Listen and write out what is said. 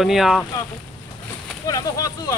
你好。我两个花枝啊。